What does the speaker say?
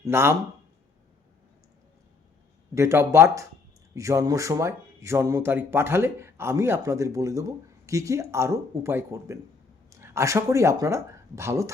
নাম, date of birth, জন্ম সময়, জন্ম তারিখ পাঠালে আমি আপনাদের বলে দেবো কী কী আরও উপায় করবেন। আশা করি আপনারা ভালো।